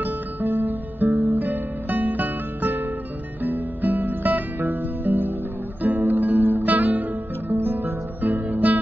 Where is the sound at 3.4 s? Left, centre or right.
Right.